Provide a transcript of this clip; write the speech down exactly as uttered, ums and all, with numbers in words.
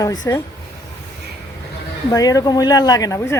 হয়েছে ভাই, এরকম হইলে আর লাগে না, বুঝছেন?